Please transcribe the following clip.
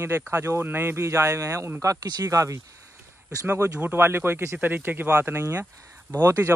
देखा जो नए बीज आए हुए हैं उनका किसी का भी, इसमें कोई झूठ वाली कोई किसी तरीके की बात नहीं है। बहुत ही।